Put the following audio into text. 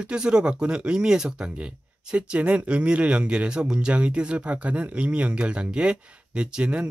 뜻으로 바꾸는 의미 해석 단계, 셋째는 의미를 연결해서 문장의 뜻을 파악하는 의미 연결 단계, 넷째는